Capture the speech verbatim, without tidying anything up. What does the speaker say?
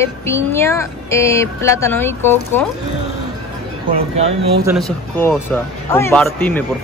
Piña, eh, plátano y coco. Con lo que a mí me gustan esas cosas. Compartime, por favor.